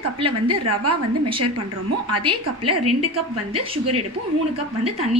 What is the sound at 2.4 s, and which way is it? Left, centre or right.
Speech, right.